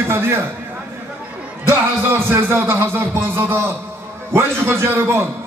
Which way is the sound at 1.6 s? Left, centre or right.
Right.